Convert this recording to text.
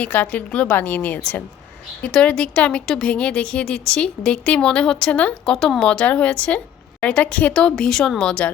এই কাটলেটগুলো বানিয়ে নিয়েছেন। ভিতরের দিকটা আমি একটু ভেঙে দেখিয়ে দিচ্ছি, দেখতেই মনে হচ্ছে না কত মজার হয়েছে, আর এটা খেতেও ভীষণ মজার।